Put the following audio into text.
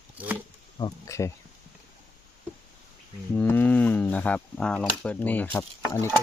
โอเค นะครับ ลองเปิดนี่ครับ อันนี้ก็